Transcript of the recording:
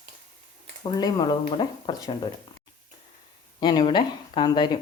ഉള്ളിയും മുളകും കൂടെ പറിച്ചുകൊണ്ട് വരും. ഞാനിവിടെ കാന്താരി.